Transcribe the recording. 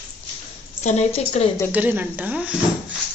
తనైతే ఇక్కడ దగ్గరేనంట.